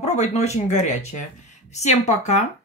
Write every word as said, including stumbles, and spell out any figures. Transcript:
Пробовать, но очень горячая. Всем пока!